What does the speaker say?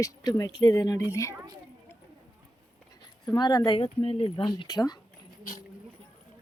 ಎಷ್ಟು ಮೆಟ್ಲಿದೆ ನೋಡಿ ಇಲ್ಲಿ. ಸುಮಾರು ಒಂದು 50 ಮೇಲೆ ಇಲ್ವಾ ಮೆಟ್ಲು?